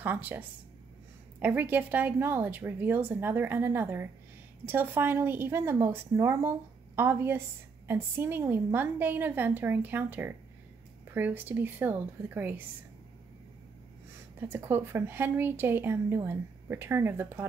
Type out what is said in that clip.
Conscious. Every gift I acknowledge reveals another and another, until finally even the most normal, obvious, and seemingly mundane event or encounter proves to be filled with grace. That's a quote from Henri J.M. Nouwen, Return of the Prodigal.